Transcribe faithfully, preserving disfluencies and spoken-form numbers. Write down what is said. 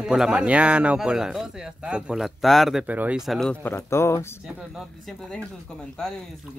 Por la mañana o por la, o por la tarde, pero ahí saludos para todos. Siempre, no, siempre dejen sus comentarios y sus